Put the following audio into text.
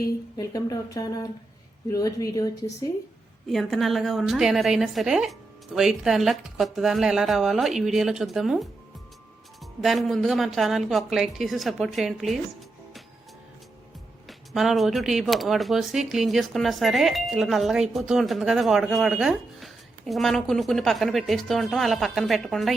Welcome to our channel. ఈరోజు video వచ్చేసి ఎంత నల్లగా ఉన్న స్టెయినర్ అయినా సరే వైట్ దానిలో కొత్త దానిలో ఎలా రావాలో ఈ వీడియోలో చూద్దాము. దానికి ముందుగా మన ఛానల్కి ఒక లైక్ చేసి సపోర్ట్ చేయండి ప్లీజ్. మనం రోజు టీ వడపోసి క్లీన్ చేసుకున్నా సరే ఇలా నల్లగా అయిపోతూ ఉంటుంది కదా వాడగా వాడగా. ఇంకా మనం కొన్ని కొన్ని పక్కన పెట్టేస్తూ ఉంటాం. అలా పక్కన పెట్టకుండా.